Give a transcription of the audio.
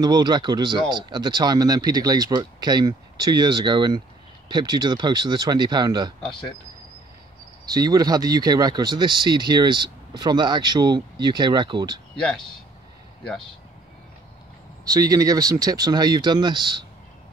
The world record, was it? No. At the time, and then Peter Glazebrook came 2 years ago and pipped you to the post with a 20 pounder. That's it. So you would have had the UK record. So this seed here is from the actual UK record? Yes, yes. So you're going to give us some tips on how you've done this?